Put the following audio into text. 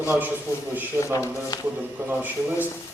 Виконавчої служби ще нам не надходив виконавчий лист.